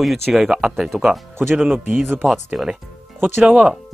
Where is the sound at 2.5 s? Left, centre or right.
Centre.